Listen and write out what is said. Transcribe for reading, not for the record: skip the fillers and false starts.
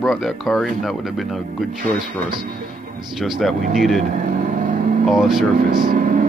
Brought that car in, that would have been a good choice for us. It's just that we needed all surface.